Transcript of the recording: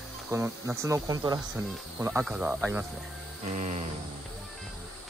この夏のコントラストにこの赤が合いますね。うん。